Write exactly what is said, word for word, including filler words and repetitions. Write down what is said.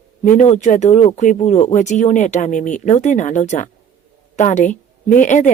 မင်းတို့ကြွက်သိုးတို့ခွေးပူးတို့ဝက်ကြီးရိုးနဲ့တိုင်ပင်ပြီးလှုပ်တင်တာလှုပ်ကြ။တာတင်မင်းဧည့်သည်။